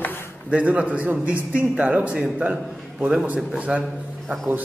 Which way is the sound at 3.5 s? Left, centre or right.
Centre.